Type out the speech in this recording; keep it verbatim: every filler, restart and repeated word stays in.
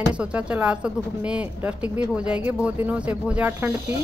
मैंने सोचा चल आज तो धूप में डस्टिंग भी हो जाएगी, बहुत दिनों से बहुत ज़्यादा ठंड थी।